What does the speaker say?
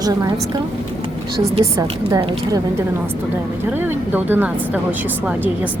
Женевська 69 гривень 99 гривень. До 11 числа діє.